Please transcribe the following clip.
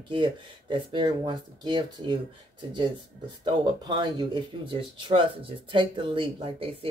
Give that spirit wants to give to you, to just bestow upon you if you just trust and just take the leap. Like they said.